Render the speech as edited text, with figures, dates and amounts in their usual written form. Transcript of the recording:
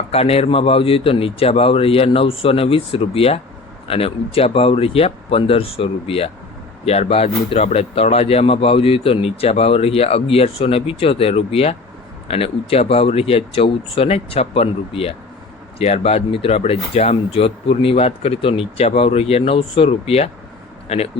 વાંકાનેરમાં ભાવ જોઈએ તો નીચા ભાવ રહ્યા 920 રૂપિયા અને ઊંચા ભાવ રહ્યા 1500 રૂપિયા. ત્યારબાદ મિત્રો, આપણે તળાજામાં ભાવ જોઈએ તો નીચા ભાવ રહ્યા 1175 રૂપિયા અને ઊંચા ભાવ રહ્યા 1456 રૂપિયા. ત્યારબાદ મિત્રો, આપણે જામ જોધપુરની વાત કરીએ તો નીચા ભાવ રહ્યા 900 રૂપિયા અને